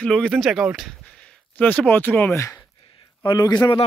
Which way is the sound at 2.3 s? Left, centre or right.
Left.